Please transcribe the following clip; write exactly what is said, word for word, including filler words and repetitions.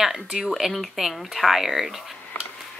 Can't do anything tired.